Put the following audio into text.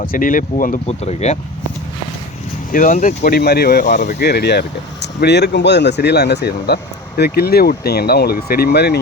செடியிலே பூ வந்து பூத்துருக்கு. இது வந்து கொடி மாதிரி வர்றதுக்கு ரெடியாக இருக்குது. இப்படி இருக்கும்போது இந்த செடியெல்லாம் என்ன செய்யணும்னா, இதை கிள்ளி விட்டிங்கன்னா உங்களுக்கு செடி மாதிரி.